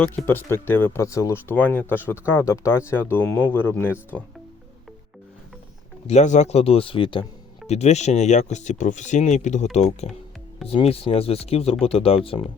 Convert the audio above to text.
Високі перспективи працевлаштування та швидка адаптація до умов виробництва. Для закладу освіти: підвищення якості професійної підготовки, зміцнення зв'язків з роботодавцями.